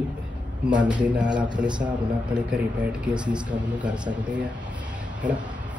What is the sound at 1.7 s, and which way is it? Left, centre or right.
Speech, centre.